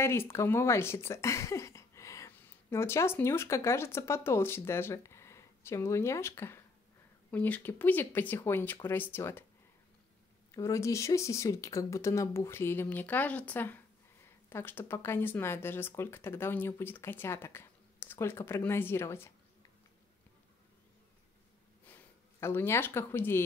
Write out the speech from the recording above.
Террористка, умывальщица. Но вот сейчас Нюшка, кажется, потолще даже, чем Луняшка. У Нюшки пузик потихонечку растет. Вроде еще сисюльки как будто набухли, или мне кажется. Так что пока не знаю даже, сколько тогда у нее будет котяток. Сколько прогнозировать. А Луняшка худеет.